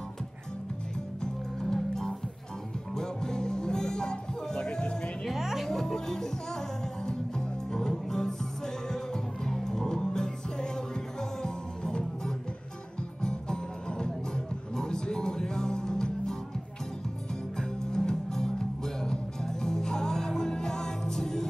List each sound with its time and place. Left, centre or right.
1.2 s music: centre
5.2 s music: centre
5.7 s music: centre
13.2 s music: centre
17.6 s music: centre